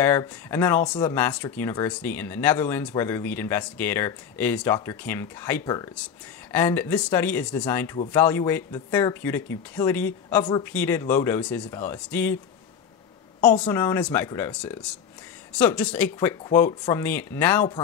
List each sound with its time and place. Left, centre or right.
0.0 s speech: centre
13.4 s speech: centre